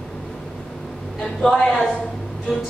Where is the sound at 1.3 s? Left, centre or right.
Centre.